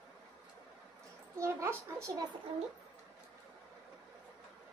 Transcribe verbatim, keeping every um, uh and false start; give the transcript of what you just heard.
ये मैं ब्रश और इसी ब्रश से करूँगी।